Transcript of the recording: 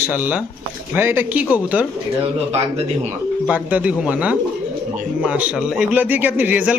মাশাআল্লাহ। ভাই, এটা কি কবুতর? এটা হলো বাগদাদি হুমা। বাগদাদি হুমা না? মাশাআল্লাহ। এগুলা দিয়ে কি আপনি রেজাল্ট